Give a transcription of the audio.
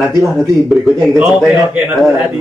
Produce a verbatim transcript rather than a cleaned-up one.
Nantilah, nanti berikutnya kita ceritain ya. Oke, oke, nanti Eh, di.